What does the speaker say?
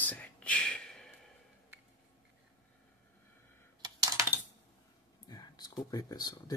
7. Desculpa aí, pessoal.